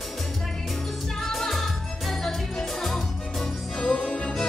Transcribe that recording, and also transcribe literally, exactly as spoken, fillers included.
Pensar que isso estava essa diversão e conquistou meu coração.